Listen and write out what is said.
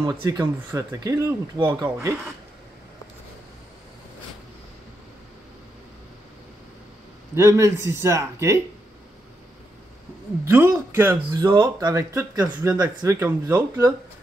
Moitié comme vous faites, ok, là, ou trois quarts, ok? 2600, ok? D'où que vous autres, avec tout ce que je viens d'activer comme vous autres, là,